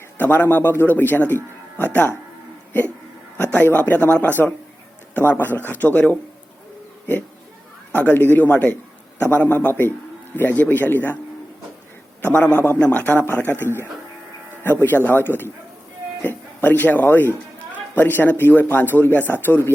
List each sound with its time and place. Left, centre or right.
0.2 s a man's voice: left
3.5 s a man's voice: left
7.9 s a man's voice: left
12.2 s a man's voice: centre
14.8 s a man's voice: left